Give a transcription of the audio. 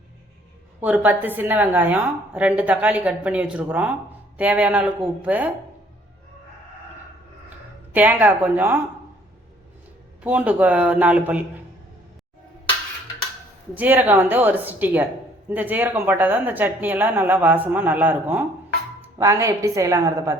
ஒரு 10 சின்ன வெங்காயம், 2 தக்காளி கட் பண்ணி வச்சுருக்குறோம். தேவையான அளவுக்கு உப்பு, தேங்காய் கொஞ்சம், பூண்டு 4 பல், ஜீரகம் வந்து ஒரு சிட்டிகை. இந்த ஜீரகம் போட்டால் தான் இந்த சட்னியெல்லாம் நல்லா வாசமாக நல்லாயிருக்கும். வாங்க எப்படி செய்யலாங்கிறத பார்த்து.